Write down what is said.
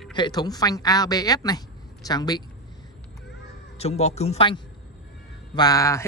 Hệ thống phanh ABS này, trang bị chống bó cứng phanh và hệ.